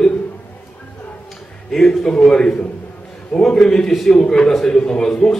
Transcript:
И что говорит им? Но вы примете силу, когда сойдет на вас Дух.